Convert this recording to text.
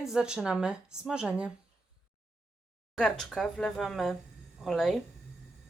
Więc zaczynamy smażenie. Do garnczka wlewamy olej.